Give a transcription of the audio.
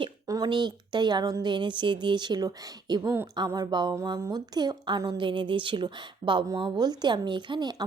অনেকটাই আনন্দ এনেছে দিয়েছিল এবং আমার বাবা মার মধ্যেও আনন্দ এনে দিয়েছিল। বাবা মা বলতে আমি এখানে।